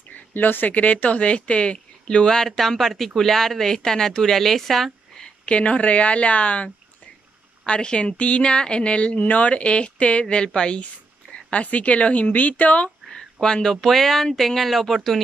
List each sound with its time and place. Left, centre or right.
0.3 s a woman's voice: left; by 5.3 s centre
5.4 s a woman's voice: left
13.1 s speech: centre